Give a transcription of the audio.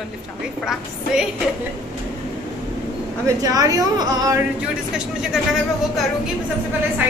Lift आ गई फटाक से। अब मैं जा रही हूँ और जो डिस्कशन मुझे करना है मैं वो करूँगी। मैं सबसे पहले।